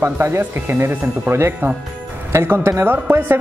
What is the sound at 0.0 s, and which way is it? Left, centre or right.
A woman's voice, right.